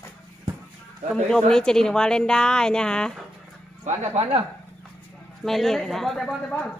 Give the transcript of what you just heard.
กลมๆนี้เจรินว่าเล่นได้นะคะ ขวัญนะขวัญนะ ไม่เรียกนะ บอลแต่บอลแต่บอล